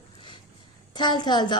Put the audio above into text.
Tel tel de.